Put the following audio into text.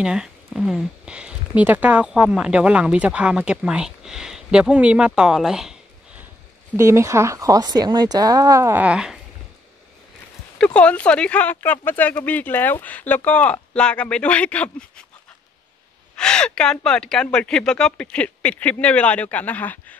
นะ มีตะกร้าคว่ำอ่ะ เดี๋ยววันหลังบีจะพามาเก็บใหม่ เดี๋ยวพรุ่งนี้มาต่อเลย ดีไหมคะ ขอเสียงหน่อยจ้า ทุกคนสวัสดีค่ะ กลับมาเจอกับบีอีกแล้ว แล้วก็ลากันไปด้วยกับ การเปิดคลิปแล้วก็ปิดคลิปในเวลาเดียวกันนะคะ